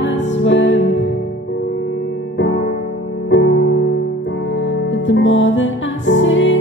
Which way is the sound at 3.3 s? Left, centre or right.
Left.